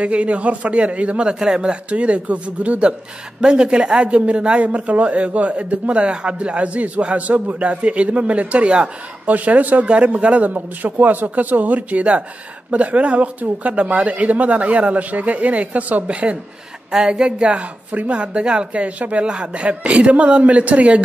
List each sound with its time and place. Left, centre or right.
0.0 s speech: right
1.4 s speech: centre
1.9 s speech: right
9.3 s speech: right
10.5 s speech: right
19.2 s speech: right